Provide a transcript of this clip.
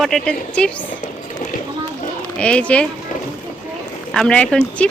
Potato chips. এই যে আমরা এখন চিপস।